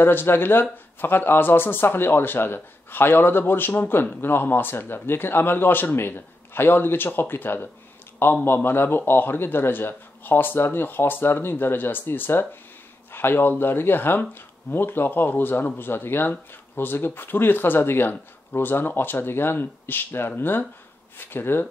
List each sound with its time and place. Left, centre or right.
0.0 s speech: left